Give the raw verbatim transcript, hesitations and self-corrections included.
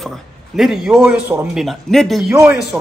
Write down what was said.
Faga. Ne de y'o ye sɔrɔ min bɛ na, ne de y'o ye sɔrɔ.